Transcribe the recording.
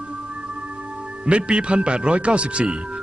ในปี 1894